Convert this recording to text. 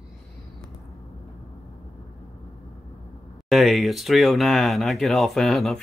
Hey, it's 3:09. I get off in a